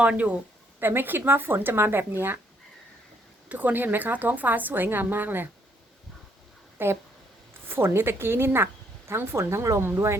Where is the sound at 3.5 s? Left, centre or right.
Right.